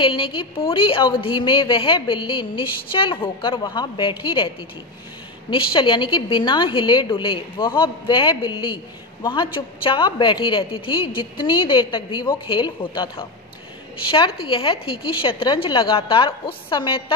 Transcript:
खेलने की पूरी अवधि में वह बिल्ली निश्चल होकर वहां बैठी रहती थी। निश्चल यानी कि बिना हिले डुले वह बिल्ली वहां चुपचाप बैठी रहती थी जितनी देर तक भी वो खेल होता था। शर्त यह थी कि शतरंज लगातार उस समय तक।